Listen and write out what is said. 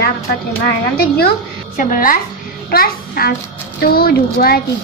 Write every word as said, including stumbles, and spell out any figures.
Empat, lima, enam, tujuh, sebelas plus satu, dua, tiga.